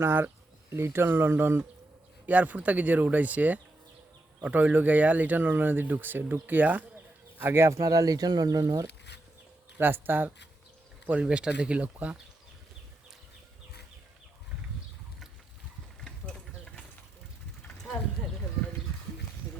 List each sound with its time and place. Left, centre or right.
0.0 s speech: right
2.2 s speech: right
7.8 s speech: right
9.7 s speech: right
11.0 s speech: centre
16.3 s vehicle: centre